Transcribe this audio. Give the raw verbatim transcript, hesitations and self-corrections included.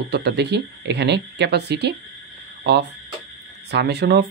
উত্তরটা দেখি। এখানে capacity of summation of.